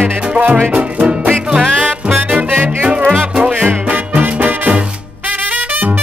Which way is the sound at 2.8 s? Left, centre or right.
Right.